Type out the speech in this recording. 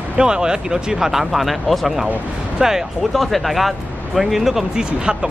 因為我而家見到豬扒蛋飯咧，我想嘔，真係好多謝大家永遠都咁支持黑洞。